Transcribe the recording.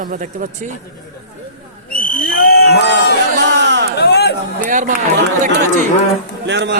আমরা দেখতে পাচ্ছি প্লেয়ার আমরা দেখতে পাচ্ছি।